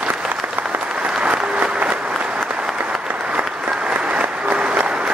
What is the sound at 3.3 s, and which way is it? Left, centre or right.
Applause, right.